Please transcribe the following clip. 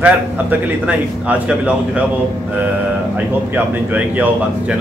खैर अब तक के लिए इतना ही। आज का व्लॉग जो है वो I hope कि आपने एंजॉय किया होगा। चैनल।